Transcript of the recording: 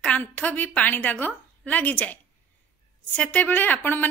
କାନ୍ଥ ବି ପାଣି ଦାଗ ଲାଗିଯାଏ। ସେତେବେଳେ ଆପଣମାନେ।